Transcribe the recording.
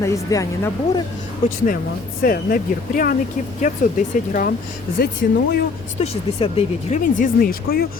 На різдвяні набори почнемо. Це набір пряників 510 грам за ціною 169 гривень зі знижкою.